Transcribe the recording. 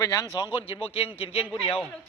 เป็นหยัง สองคนกินบ่เก่ง กินเก่งผู้เดียว